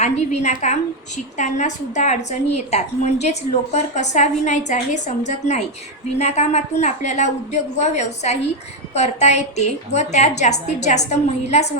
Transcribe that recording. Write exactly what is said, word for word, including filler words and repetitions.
आणि विणकाम शिकतानासुद्धा अडचणी येतात, म्हणजेच लोकर कसा विणायचा हे समजत नाही. विणकामातून आपल्याला उद्योग व व्यवसायही करता येते व त्यात जास्तीत जास्त महिला सह.